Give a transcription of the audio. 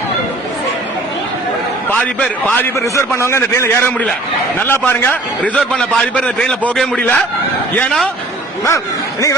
பாதி பேர் ரிசர்வ் பண்ணவங்க இந்த ட்ரெயின்ல ஏற முடியல. நல்லா பாருங்க, ரிசர்வ் பண்ண பாதி பேர் இந்த ட்ரெயின்ல போகவே முடியல. ஏன்னா மேம், நீங்க.